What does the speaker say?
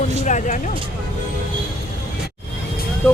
বন্ধুরা, জানো তো।